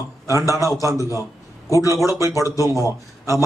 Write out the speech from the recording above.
வேண்டானா உட்காந்துக்கும், கூட்டுல கூட போய் படுத்துங்கும்.